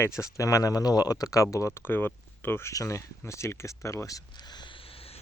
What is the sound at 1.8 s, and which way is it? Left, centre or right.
Speech, left.